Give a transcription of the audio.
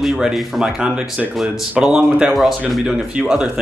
Ready for my convict cichlids. But along with that, we're also going to be doing a few other